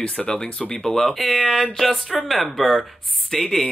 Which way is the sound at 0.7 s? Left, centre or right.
Centre.